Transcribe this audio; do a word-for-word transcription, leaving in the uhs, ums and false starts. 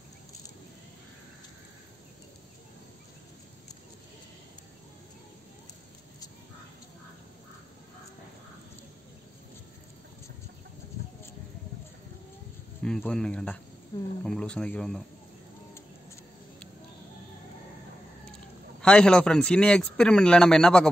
ம் போதும்னு நினைக்கிறேன்டா. ரொம்ப லூஸ் அந்த கீழே வந்தோம். Hi hello friends, இன்னைய எக்ஸ்பெரிமெண்ட்டில் நம்ம என்ன பார்க்க